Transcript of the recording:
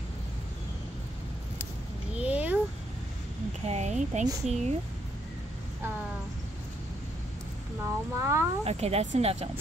You. Okay, thank you. Mama. Okay, that's enough. Don't.